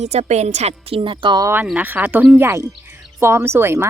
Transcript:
นี่จะเป็นฉัตรทินกรนะคะ ต้นใหญ่ ฟอร์มสวยมาก